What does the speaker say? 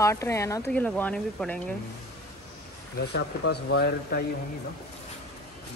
काट रहे हैं ना तो ये लगवाने भी पड़ेंगे। वैसे आपके पास वायर टाई होंगी ना?